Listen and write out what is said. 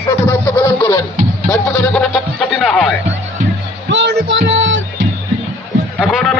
দায়িত্ব পালন করেন, দায়িত্ব যেন কোনো ত্রুটি না হয়। এখন আমি।